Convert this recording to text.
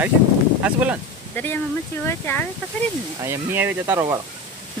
આવી છે? હા, બોલો ને. દરિયામાં મચ્છી હોય તે આવે તો ખરી જ ને. હા, એમ નહીં આવે તો તારો વારો.